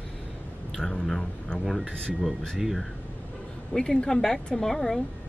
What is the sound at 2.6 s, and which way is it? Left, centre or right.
Speech, centre.